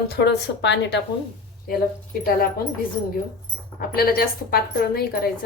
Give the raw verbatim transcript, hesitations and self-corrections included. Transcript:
थोडंसं पाणी टाकून याला पिठाला आपण भिजून घेऊ. आपल्याला जास्त पातळ नाही करायचं.